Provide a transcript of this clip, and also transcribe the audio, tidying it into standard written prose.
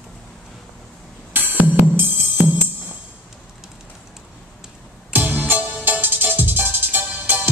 (no speech)